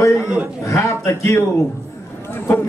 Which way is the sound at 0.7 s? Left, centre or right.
Left.